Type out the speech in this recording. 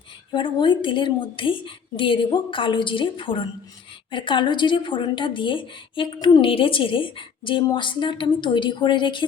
এবার ওই তেলের মধ্যেই দিয়ে দেবো কালো জিরে ফোড়ন। এবার কালো জিরে ফোড়নটা দিয়ে একটু নেড়ে চেড়ে যে মশলাটা আমি তৈরি করে রেখে।